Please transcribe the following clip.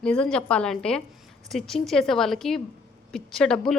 నిజం చెప్పాలంటే స్టిచ్చింగ్ చేసే వాళ్ళకి పిచ్చ డబ్బులు.